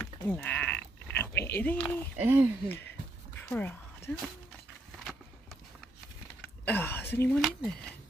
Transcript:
Nah, really? Prada. Oh, there's only one in there.